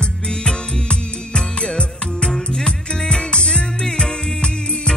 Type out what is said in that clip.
Be a fool to cling to me.